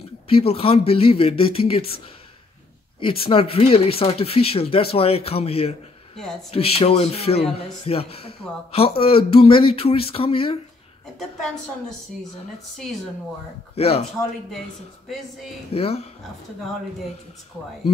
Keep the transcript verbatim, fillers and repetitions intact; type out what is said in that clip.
People can't believe it. They think it's it's not real, it's artificial. That's why I come here to Yeah, it's a bit show and film. Yeah. surrealistic, but welcome. How uh, do many tourists come here? It depends on the season. It's season work. When it's Yeah. holidays, it's busy. Yeah. After the holidays, it's quiet.